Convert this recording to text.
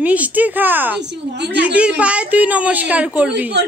মিষ্টি খা, দিদির পায়ে তুই নমস্কার করবি।